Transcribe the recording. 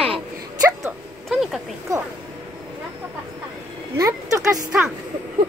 ちょっととにかく行こう。なんとかスタン。